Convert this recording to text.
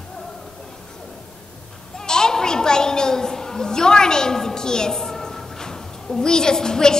Everybody knows your name, Zacchaeus. We just wish